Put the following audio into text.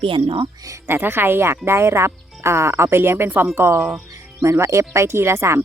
ปลี่ยนเนาะแต่ถ้าใครอยากได้รับเอาไปเลี้ยงเป็นฟอร์มกอ เหมือนว่า F ไปทีละ 3